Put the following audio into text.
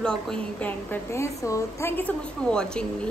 Vlog को यहीं पे एंड करते हैं। So thank you so much for watching.